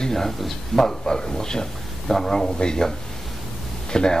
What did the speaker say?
You know, this motorboat it was, you know, going around all the canal.